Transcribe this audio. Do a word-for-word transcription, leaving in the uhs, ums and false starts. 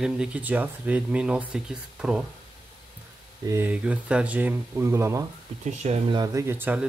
Elimdeki cihaz Redmi Note sekiz Pro. Ee, göstereceğim uygulama bütün Xiaomi'lerde geçerli.